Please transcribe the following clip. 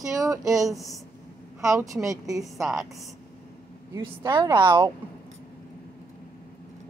Here is how to make these socks. You start out